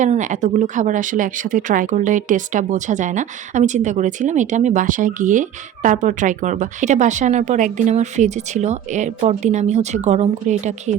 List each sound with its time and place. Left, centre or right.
0.0 s speech: right